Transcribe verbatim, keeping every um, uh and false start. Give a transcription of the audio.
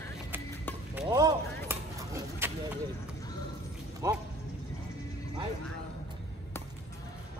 Một. Bảy.